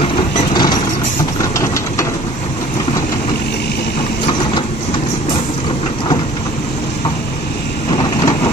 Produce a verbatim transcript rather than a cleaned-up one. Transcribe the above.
(no speech)